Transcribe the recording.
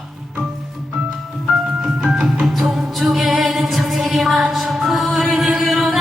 동쪽에는 청색에 맞춰 푸른 흙으로.